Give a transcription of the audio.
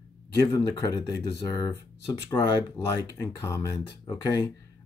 Give them the credit they deserve. Subscribe, like, and comment, okay?